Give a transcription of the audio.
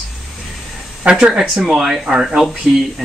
After X and Y are LP